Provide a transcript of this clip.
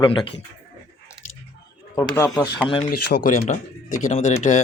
প্রবলেমটা কি? প্রবলেমটা আপনার সামনে এমনি শো করি আমরা। দেখি আমাদের এটা।